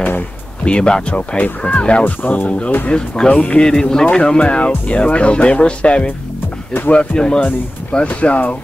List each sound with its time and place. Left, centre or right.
0.7 s speech: centre
2.9 s speech: centre
3.3 s speech: left
3.6 s speech: centre